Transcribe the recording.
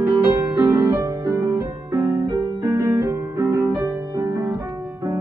(no speech)